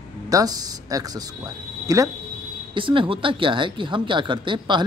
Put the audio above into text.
10x square. Clear. इसमें होता क्या है कि हम क्या करते हैं, पहले।